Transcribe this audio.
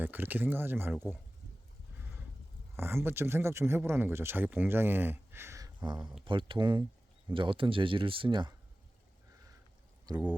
그렇게 생각하지 말고 한 번쯤 생각 좀 해보라는 거죠. 자기 봉장에 벌통 이제 어떤 재질을 쓰냐, 그리고.